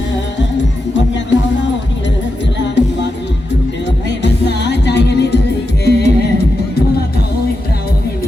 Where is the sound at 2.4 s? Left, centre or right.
Left.